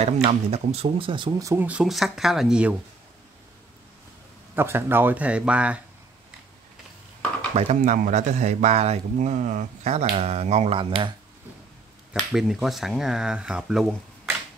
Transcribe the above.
785 thì nó cũng xuống xuống xuống xuống sắc khá là nhiều. Đốc sạc đôi thế hệ 3 785 mà ra tới thế hệ 3 này cũng khá là ngon lành ha. Cặp pin thì có sẵn hộp luôn.